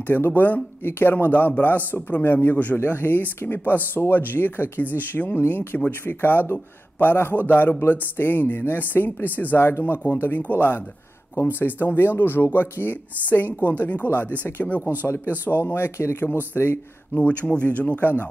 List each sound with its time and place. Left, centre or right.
0.0 s speech: left
2.8 s speech: left
9.6 s speech: left
14.8 s speech: right
15.5 s speech: left
17.2 s speech: left